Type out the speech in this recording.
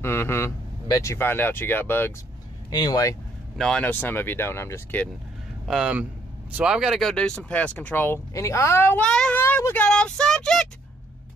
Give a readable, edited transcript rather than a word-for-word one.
Mm-hmm. Bet you find out you got bugs. Anyway, no, I know some of you don't. I'm just kidding. So I've got to go do some pest control. Oh, why, hi, we got off subject?